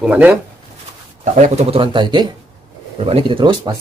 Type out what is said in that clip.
Bermakna tak payah potong-potong rantai, okey. Bermakna kita terus pasang.